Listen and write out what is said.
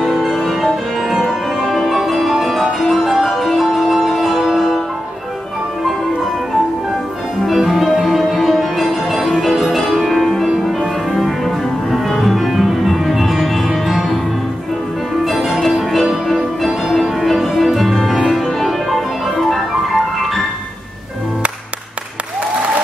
(no speech)